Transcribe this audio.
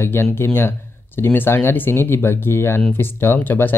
Bagian gamenya. Jadi misalnya di sini di bagian Fisdom, coba saya